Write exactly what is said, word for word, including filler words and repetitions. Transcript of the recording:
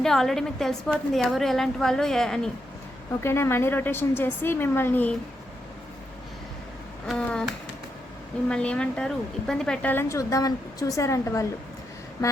అంటే ఆల్రెడీ మీకు తెలిసిపోతుంది ఎవరు ఎలాంటి వాళ్ళు అని, ఓకేనా? మనీ రొటేషన్ చేసి మిమ్మల్ని మిమ్మల్ని ఏమంటారు, ఇబ్బంది పెట్టాలని చూద్దామని చూసారంట వాళ్ళు.